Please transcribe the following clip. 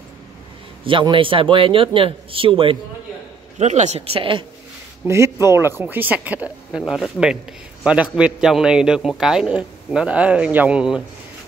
Dòng này xài boe nhớt nha, siêu bền, rất là sạch sẽ, nó hít vô là không khí sạch hết nên là rất bền. Và đặc biệt dòng này được một cái nữa, nó đã dòng.